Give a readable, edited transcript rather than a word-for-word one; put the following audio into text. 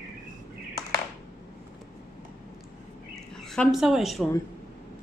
25.